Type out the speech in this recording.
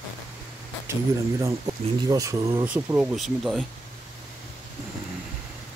전기냄비랑 냉기가 슬슬 불어오고 있습니다.